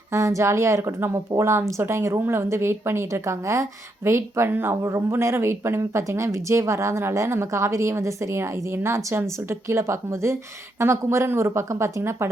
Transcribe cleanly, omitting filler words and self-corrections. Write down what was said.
ஜாலியாக இருக்கட்டும், நம்ம போகலாம்னு சொல்லிட்டு அவங்க ரூமில் வந்து வெயிட் பண்ணிகிட்டு இருக்காங்க. வெயிட் பண்ண அவங்க ரொம்ப நேரம் வெயிட் பண்ணி பார்த்தீங்கன்னா விஜய் வராதனால நம்ம காவேரியே வந்து சரி இது என்னாச்சு அப்படின்னு சொல்லிட்டு கீழே பார்க்கும்போது நம்ம குமரன் ஒரு பக்கம் பார்த்தீங்கன்னா.